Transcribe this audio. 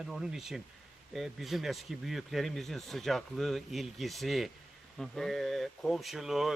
Onun için bizim eski büyüklerimizin sıcaklığı, ilgisi, komşuluğu.